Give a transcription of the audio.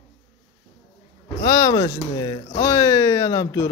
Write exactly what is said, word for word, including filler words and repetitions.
Ha, mana shunday. Oy, anam to'g'ri.